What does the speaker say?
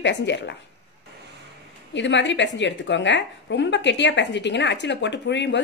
பிசைஞ்சிடலாம். இது மாதிரி பிசைஞ்சு எடுத்துக்கோங்க. ரொம்ப கெட்டியாக பிசைஞ்சிட்டிங்கன்னா அச்சில் போட்டு புழியும் போது.